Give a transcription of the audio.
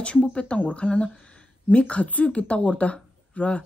ཆེན་པོ་དཔེ་བཏང་དགོས་ར། ག་ལབ་ན་མི་ག་ཚོད་ཀྱིས་ལྟ་དགོས་ར་ད་ར།